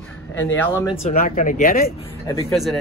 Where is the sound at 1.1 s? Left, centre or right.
Left.